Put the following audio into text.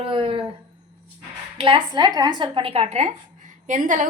கிளாஸில் ட்ரான்ஸ்ஃபர் பண்ணி காட்டுறேன் எந்த அளவுக்கு.